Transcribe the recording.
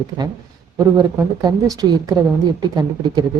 இருக்கிறேன். ஒருவருக்கு வந்து கண் திருஷ்டி இருக்கிறத வந்து எப்படி கண்டுபிடிக்கிறது?